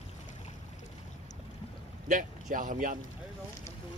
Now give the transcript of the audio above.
Hindi, si Aham yan.